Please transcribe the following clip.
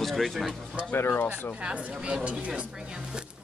Was great tonight. Better also. Pass he made to you to spring in.